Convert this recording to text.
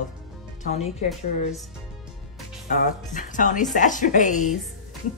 Tony Chachere's, Tony Chachere's.